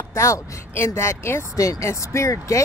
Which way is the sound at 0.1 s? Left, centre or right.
Left.